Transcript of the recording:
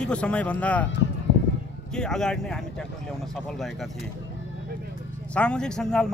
को समयभन्दा केही अगाडि नै हामी ट्र्याक्टर ल्याउन सफल भएका थिए। सामाजिक सञ्जाल।